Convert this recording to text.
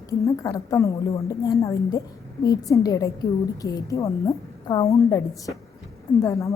ഇന്ന് കറുത്ത നൂല് കൊണ്ട് ഞാൻ അതിന്റെ ബീഡ്സിന്റെ ഇടയ്ക്ക് കൂടി കയറ്റി ഒന്ന് റൗണ്ട് അടിച്ച് എന്താണ്.